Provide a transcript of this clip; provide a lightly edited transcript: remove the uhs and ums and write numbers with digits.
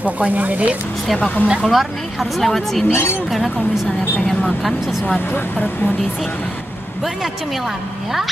Pokoknya jadi setiap aku mau keluar nih harus lewat sini, karena kalau misalnya pengen makan sesuatu, perut mau diisi, banyak cemilan ya.